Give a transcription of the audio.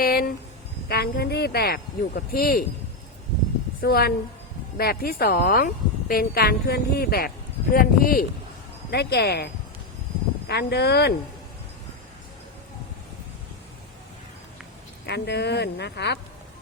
เป็นการเคลื่อนที่แบบอยู่กับที่ ส่วนแบบที่สองเป็นการเคลื่อนที่แบบเคลื่อนที่ ได้แก่ การเดิน การเดินนะครับ